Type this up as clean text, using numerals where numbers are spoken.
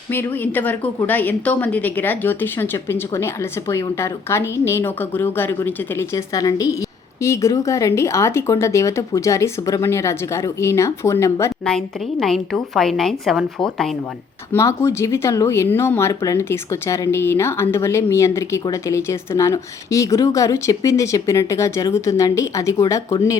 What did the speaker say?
మీరు ఇంతవరకు కూడా ఎంతో మంది దగ్గర జ్యోతిష్యం చెప్పించుకొని అలసిపోయి ఉంటారు. కానీ నేను ఒక గురువు గారి గురించి తెలియజేస్తానండి. ఈ గురువు గారండి ఆదికొండ దేవత పూజారి సుబ్రహ్మణ్యరాజు గారు. ఈయన ఫోన్ నంబర్ 9392597491. మాకు జీవితంలో ఎన్నో మార్పులను తీసుకొచ్చారండి ఈయన. అందువల్లే మీ అందరికీ కూడా తెలియజేస్తున్నాను. ఈ గురువు గారు చెప్పింది చెప్పినట్టుగా జరుగుతుందండి. అది కూడా కొన్ని